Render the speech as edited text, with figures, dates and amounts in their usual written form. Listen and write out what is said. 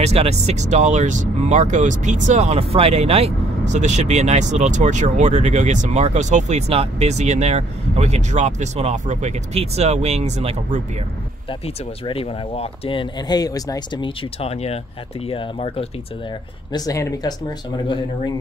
I just got a $6 Marco's Pizza on a Friday night, so this should be a nice little torture order to go get some Marco's. Hopefully it's not busy in there, and we can drop this one off real quick. It's pizza, wings, and like a root beer. That pizza was ready when I walked in, and hey, it was nice to meet you, Tanya, at the Marco's Pizza there. And this is a hand-to-me customer, so I'm gonna go ahead and ring.